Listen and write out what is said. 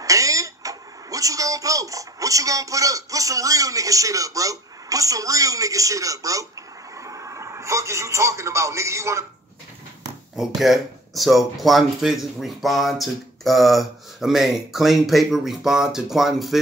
And what you gonna post? What you gonna put up? Put some real nigga shit up, bro. Put some real nigga shit up, bro. Fuck is you talking about, nigga? You wanna... Okay, so quantum physics respond to, Clean Paper respond to quantum physics.